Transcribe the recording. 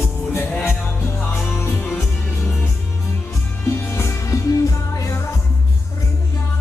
แนวทาง ได้รักหรือยัง